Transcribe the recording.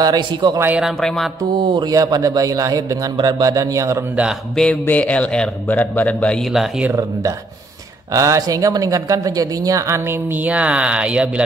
Risiko kelahiran prematur ya pada bayi lahir dengan berat badan yang rendah, BBLR, berat badan bayi lahir rendah. Sehingga meningkatkan terjadinya anemia ya bila